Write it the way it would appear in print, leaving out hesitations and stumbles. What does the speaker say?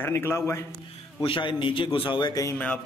निकला हुआ है, वो शायद नीचे घुसा हुआ है कहीं। मैं आपको।